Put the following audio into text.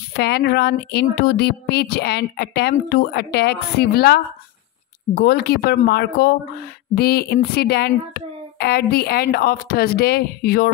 Fan run into the pitch and attempt to attack Sevilla goalkeeper Marco. The incident at the end of Thursday. Your.